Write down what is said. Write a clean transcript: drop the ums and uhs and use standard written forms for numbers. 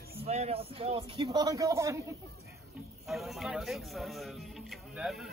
Slam it, let's go. Let's keep on going. This night takes us. Never.